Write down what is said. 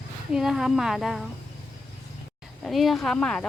นี่นะคะหมาดาว และนี่นะคะหมา